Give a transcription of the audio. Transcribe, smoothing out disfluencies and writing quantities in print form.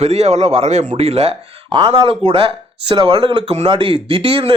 பெரிய அளவில் வரவே முடியல. ஆனாலும் கூட சில வருடங்களுக்கு முன்னாடி திடீர்னு.